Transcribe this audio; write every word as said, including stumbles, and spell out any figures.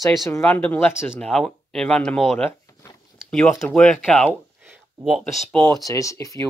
Say some random letters now in random order. You have to work out what the sport is if you.